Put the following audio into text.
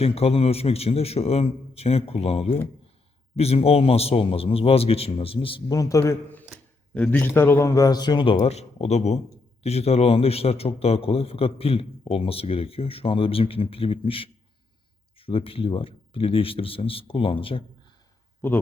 Kalın ölçmek için de şu ön çene kullanılıyor. Bizim olmazsa olmazımız, vazgeçilmezimiz. Bunun tabi dijital olan versiyonu da var. O da bu. Dijital olan da işler çok daha kolay. Fakat pil olması gerekiyor. Şu anda da bizimkinin pili bitmiş. Şurada pili var. Pili değiştirirseniz kullanılacak. Bu da.